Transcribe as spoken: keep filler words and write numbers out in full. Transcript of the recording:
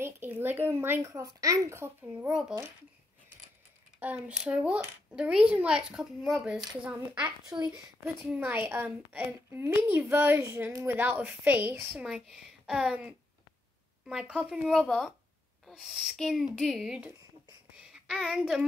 Make a Lego Minecraft and Cop and Robber. Um, so what, the reason why it's Cop and Robber is because I'm actually putting my um a mini version without a face, my um my Cop and Robber skin dude, and